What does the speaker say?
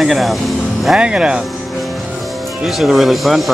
Hanging out. Hanging out. These are the really fun part.